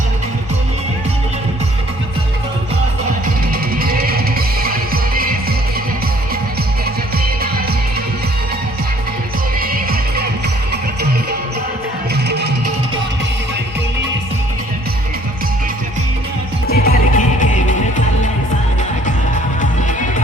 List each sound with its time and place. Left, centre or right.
3.5 s music: right
9.6 s music: right
16.6 s music: left